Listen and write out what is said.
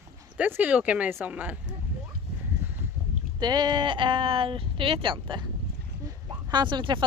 Den ska vi åka med i sommar. Det vet jag inte. Han som vi träffade.